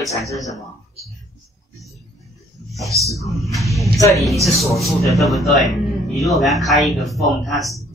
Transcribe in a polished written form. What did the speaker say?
产生什么？这里你是锁住的，对不对？你如果给它开一个缝，它。